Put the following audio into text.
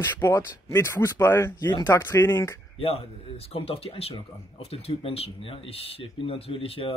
Sport, mit Fußball, jeden Tag Training. Ja, es kommt auf die Einstellung an, auf den Typ Menschen. Ja, ich bin natürlich